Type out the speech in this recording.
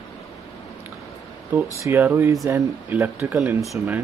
तो CRO is an electrical instrument.